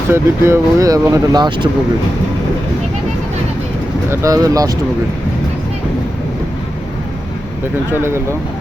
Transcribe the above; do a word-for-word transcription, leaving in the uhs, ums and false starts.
দ্বিতীয় বগি এবং এটা লাস্ট বগি, এটা হবে লাস্ট বগি। দেখেন চলে গেল।